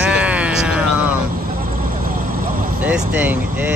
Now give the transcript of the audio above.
This thing